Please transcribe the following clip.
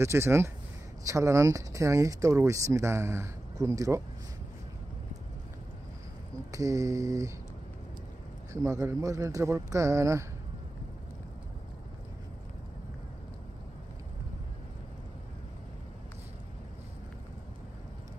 저쪽에서는 찬란한 태양이 떠오르고 있습니다. 구름 뒤로. 오케이. 음악을 뭐를 들어볼까나.